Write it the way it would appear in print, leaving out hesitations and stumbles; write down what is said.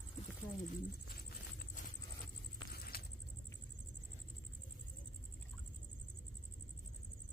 จะถ่ายให้เบิ่ง